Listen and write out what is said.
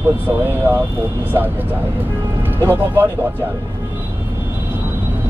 粪扫的啊，无比赛嘅食的，你无讲讲你大只咧。